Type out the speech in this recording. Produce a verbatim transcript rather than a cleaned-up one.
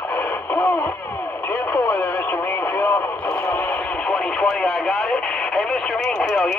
Ten four there, Mister Meanfield. twenty twenty, I got it. Hey, Mister Meanfield, you